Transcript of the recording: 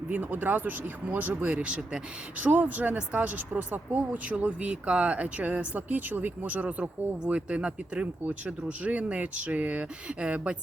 Він одразу ж їх може вирішити. Що вже не скажеш про слабкого чоловіка, чи слабкий чоловік може розраховувати на підтримку чи дружини, чи батьків.